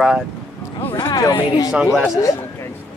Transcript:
Ride. All right. Gelmini sunglasses.